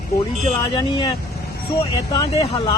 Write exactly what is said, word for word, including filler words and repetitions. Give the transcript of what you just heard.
گولی چلا جانی ہے۔ سو ایداں دے حالات۔